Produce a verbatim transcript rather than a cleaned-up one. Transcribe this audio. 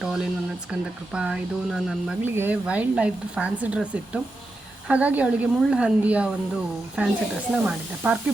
All in one Skanda Krupa. ಇದು ನಾನು ನನ್ನ ಮಗಳಿಗೆ wild life fancy dress ಇತ್ತು, ಹಾಗಾಗಿ ಅವಳಿಗೆ ಮುಳ್ಳು ಹಂದಿಯ ಒಂದು ಫ್ಯಾನ್ಸಿ ಡ್ರೆಸ್ನ ಮಾಡಿದ್ದೆ. ಪಾರ್ಕ್ಯೂ.